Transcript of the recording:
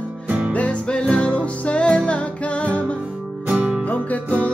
desvelados en la cama, aunque todo.